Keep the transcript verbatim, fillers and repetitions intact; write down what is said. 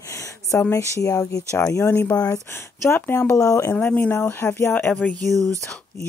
So make sure y'all get y'all yoni bars. Drop down below and let me know, have y'all ever used